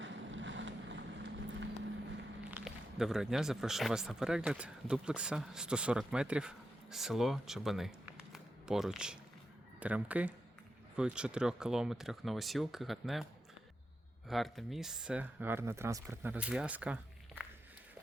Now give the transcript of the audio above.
Доброго дня, запрошую вас на перегляд дуплекса 140 метрів, село Чабани. Поруч Теремки в 4 кілометрах, Новосілки, Гатне. Гарне місце, гарна транспортна розв'язка.